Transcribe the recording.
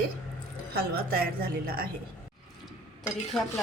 हलवा तयार झालेला आहे. तर इथे आपला.